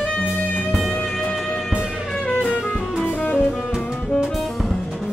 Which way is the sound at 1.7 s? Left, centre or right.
Centre.